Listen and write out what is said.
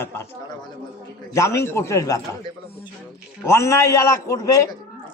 ব্যাপার, জামিন কোর্টের ব্যাপার। অন্যায় যারা করবে।